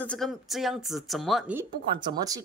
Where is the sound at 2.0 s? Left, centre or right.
Centre.